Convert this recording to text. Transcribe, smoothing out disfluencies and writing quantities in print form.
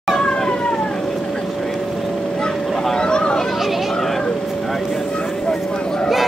Pretty straight. A little higher. Yeah. All right, you guys ready?